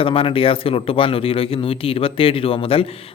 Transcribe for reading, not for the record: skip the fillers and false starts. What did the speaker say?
DRCL ഒട്ടുപാലിന് ഒരു കിലോയ്ക്ക് 127 രൂപ മുതൽ.